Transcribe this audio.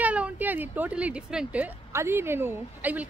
ఇండియాలో ఉంటే అది టోటలీ డిఫరెంట్. అది నేను I will.